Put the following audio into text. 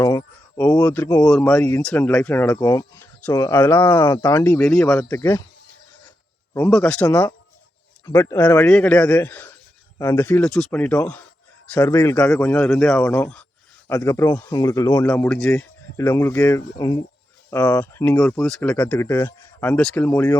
ஒவ்வொருத்தருக்கும் ஒவ்வொரு மாதிரி இன்சிடெண்ட் லைஃப்பில் நடக்கும். ஸோ அதெல்லாம் தாண்டி வெளியே வரத்துக்கு ரொம்ப கஷ்டம்தான். பட் வேறு வழியே கிடையாது. அந்த ஃபீல்டை சூஸ் பண்ணிட்டோம். சர்வைவலுக்காக கொஞ்ச நாள் இருந்தே ஆகணும். அதுக்கப்புறம் உங்களுக்கு லோன்லாம் முடிஞ்சு, இல்லை உங்களுக்கு நீங்கள் ஒரு புது ஸ்கில்லை கற்றுக்கிட்டு அந்த ஸ்கில் மூலியம்.